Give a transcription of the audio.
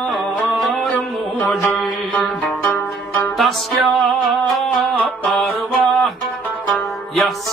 موجی۔ تس کیٛاہ پرواہ یس۔